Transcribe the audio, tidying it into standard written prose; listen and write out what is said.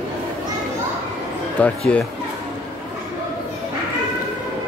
Takie.